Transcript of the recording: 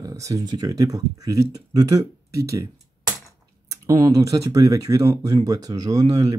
C'est une sécurité pour que tu évites de te piquer. Donc ça, tu peux l'évacuer dans une boîte jaune. Les